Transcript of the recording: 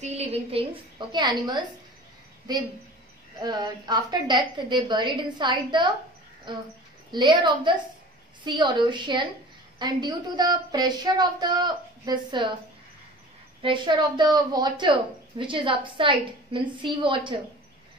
Sea living things, okay, animals, they after death they buried inside the layer of the sea or ocean, and due to the pressure of the water which is upside, means sea water,